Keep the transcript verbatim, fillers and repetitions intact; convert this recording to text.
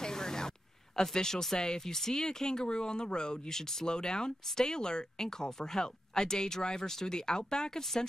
Kangaroo now. Officials say if you see a kangaroo on the road, you should slow down, stay alert, and call for help. A day drivers through the outback of Central